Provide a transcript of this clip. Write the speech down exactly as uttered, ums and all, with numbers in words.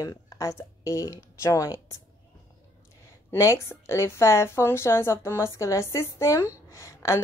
At a joint. Next, the five functions of the muscular system. And